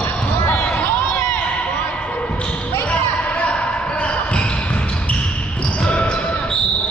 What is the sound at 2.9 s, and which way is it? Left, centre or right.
Basketball bounce, left.